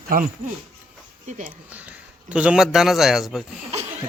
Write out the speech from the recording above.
थांब. तिथे. तुझं मतदानच आहे आज बघ.